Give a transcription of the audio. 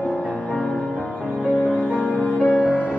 (no speech)